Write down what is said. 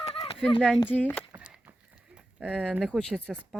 В Фінляндії. Не хочеться спати.